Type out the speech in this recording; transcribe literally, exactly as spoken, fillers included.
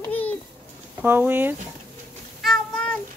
How is? I want.